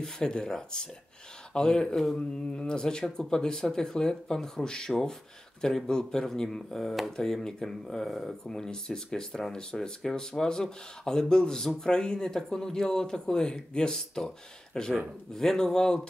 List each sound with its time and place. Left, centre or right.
0.0 s speech: centre
8.5 s speech: centre